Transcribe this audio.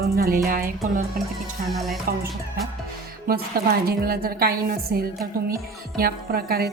झालेला आहे. कलर पण किती छान आला आहे पाहू शकता. मस्त भाजीला जर काही नसेल तर तुम्ही या प्रकारे.